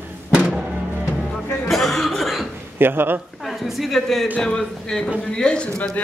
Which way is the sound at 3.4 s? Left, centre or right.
Centre.